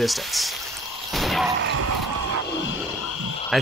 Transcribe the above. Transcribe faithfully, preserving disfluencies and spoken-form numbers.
Distance. I